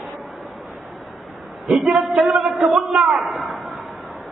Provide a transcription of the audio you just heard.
ஹிஜ்ரத் செல்வதற்கு முன்னால்.